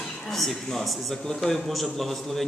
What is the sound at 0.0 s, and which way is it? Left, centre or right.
A man's voice, centre.